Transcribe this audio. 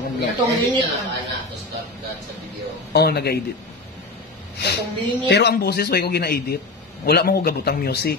Katong lingit na. Ana to stop that sa video. Oh, naga-edit. Katong lingit. Pero ang boses way ko gina-edit. Wala man ko gabutang music.